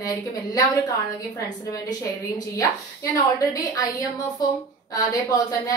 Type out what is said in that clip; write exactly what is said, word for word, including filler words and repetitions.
ആയിരിക്കും. എല്ലാവരും കാണുകയും ഫ്രണ്ട്സിന് വേണ്ടി ഷെയർ ചെയ്യുകയും ചെയ്യുക. ഞാൻ already I M എഫും അതേപോലെ തന്നെ.